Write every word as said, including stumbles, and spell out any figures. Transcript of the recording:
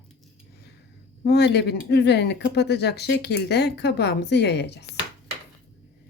Muhallebinin üzerini kapatacak şekilde kabağımızı yayacağız.